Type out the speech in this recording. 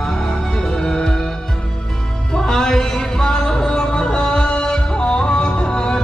เธอ ไฟฝันละเมอขอเธอ